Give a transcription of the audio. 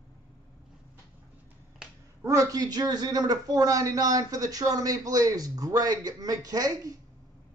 Rookie jersey number to 499 for the Toronto Maple Leafs, Greg McKegg.